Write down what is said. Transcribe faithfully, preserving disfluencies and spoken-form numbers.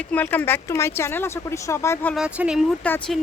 Welcome back to my channel. আশা করি সবাই ভালো আছেন। এই মুহূর্তে আছেন।